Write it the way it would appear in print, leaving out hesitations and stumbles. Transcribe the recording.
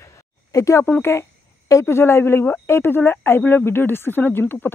এতিয়া আপোনালোকে এই পেজলৈ আহিব লাগিব। এই পেজলৈ আহিবলৈ ভিডিঅ' ডিছক্ৰিপশ্যনত যোনটো।